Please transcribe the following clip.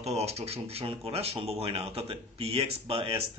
অর্থাৎ অষ্টক সম্প্রসারণ করা সম্ভব হয় না, অর্থাৎ PX বা এস।